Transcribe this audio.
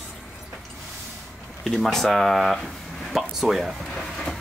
Ini masak bakso ya.